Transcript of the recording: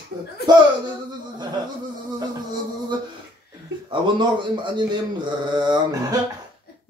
Aber noch im angenehmen Rahmen.